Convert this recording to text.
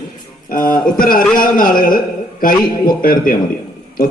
ഉത്തരം അറിയാവുന്ന ആളുകൾ കൈ ഉയർത്തിയാൽ മതി.